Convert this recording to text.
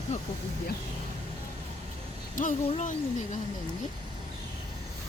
거북이야. 아, 이거 올라와 있는 애가 하네, 언니?